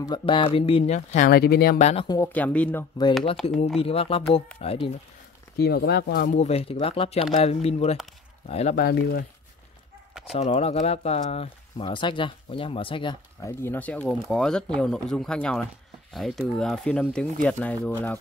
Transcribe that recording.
3 viên pin nhá. Hàng này thì bên em bán nó không có kèm pin đâu. Về thì các bác tự mua pin các bác lắp vô. Đấy thì khi mà các bác mua về thì các bác lắp cho em 3 viên pin vô đây. Đấy, lắp 3 viên pin vô đây. Sau đó là các bác mở sách ra nhá, mở sách ra. Đấy thì nó sẽ gồm có rất nhiều nội dung khác nhau này. Đấy, từ phiên âm tiếng Việt này rồi là.